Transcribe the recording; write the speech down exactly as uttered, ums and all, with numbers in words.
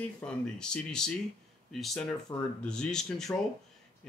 From the C D C, the Center for Disease Control.